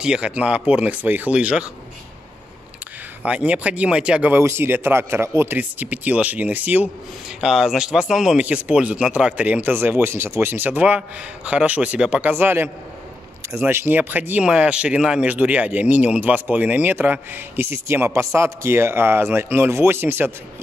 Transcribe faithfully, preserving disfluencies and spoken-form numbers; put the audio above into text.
Ехать на опорных своих лыжах. Необходимое тяговое усилие трактора от тридцати пяти лошадиных сил. Значит, в основном их используют на тракторе эм тэ зэ восемьдесят восемьдесят два. Хорошо себя показали. Значит, необходимая ширина междурядья минимум два с половиной метра и система посадки, значит, ноль восемьдесят.